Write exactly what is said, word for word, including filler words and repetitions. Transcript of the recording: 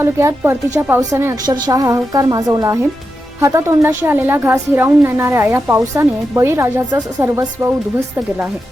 तालुक्यात परतीच्या पावसाने अक्षरशः हाहाकार माजवला आहे. हातातोंडाशी आलेला घास हिरावून नेणाऱ्या या पावसाने बळीराजाचं सर्वस्व उद्ध्वस्त केलं आहे.